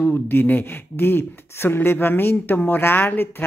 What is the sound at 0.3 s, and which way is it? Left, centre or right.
Speech, left.